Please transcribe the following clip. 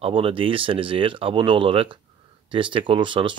Abone değilseniz eğer abone olarak destek olursanız.